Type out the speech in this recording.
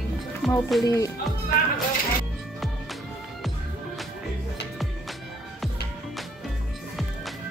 Mau beli.